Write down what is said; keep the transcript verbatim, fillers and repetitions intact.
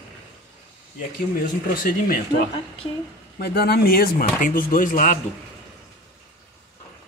E aqui o mesmo procedimento, Não, ó. Aqui. Mas dá na mesma, tem dos dois lados.